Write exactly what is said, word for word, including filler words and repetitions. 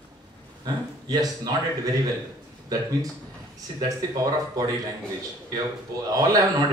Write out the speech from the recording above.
Huh? Yes, nodded very well. That means, see, that's the power of body language. You have, all have nodded.